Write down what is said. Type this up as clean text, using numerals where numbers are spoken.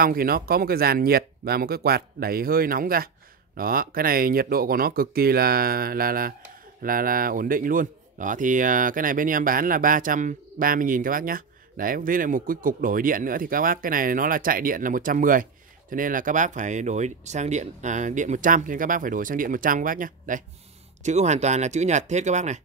Thì nó có một cái dàn nhiệt và một cái quạt đẩy hơi nóng ra. Đó, cái này nhiệt độ của nó cực kỳ là ổn định luôn. Đó thì cái này bên em bán là 330.000 các bác nhá. Đấy, với lại một cái cục đổi điện nữa thì các bác, cái này nó là chạy điện là 110. Cho nên là các bác phải đổi sang điện điện 100, nên các bác phải đổi sang điện 100 các bác nhá. Đây. Chữ hoàn toàn là chữ Nhật hết các bác này.